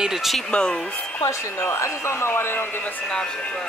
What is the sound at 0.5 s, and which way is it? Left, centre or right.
Speech, centre.